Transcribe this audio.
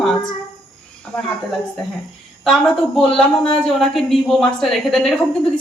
মাছ আমার হাতে লাগছে। হ্যাঁ, তো আমরা তো বললামও না যে ওনাকে নিব, মাছটা রেখে দেন, এরকম কিন্তু।